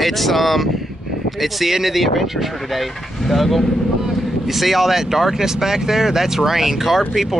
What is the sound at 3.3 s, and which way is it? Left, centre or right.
Speech, centre.